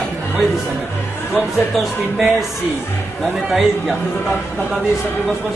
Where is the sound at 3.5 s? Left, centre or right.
Centre.